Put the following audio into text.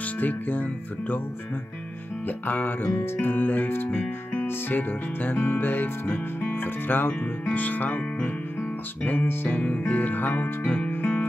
Stik en verdooft me, je ademt en leeft me, siddert en beeft me, vertrouwt me, beschouwt me als mens en weerhoudt me.